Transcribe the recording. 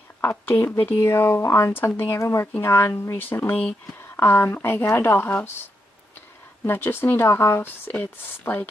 Update video on something I've been working on recently. I got a dollhouse. Not just any dollhouse, it's like